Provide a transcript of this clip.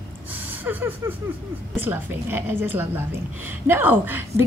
Just laughing. I just love laughing. No,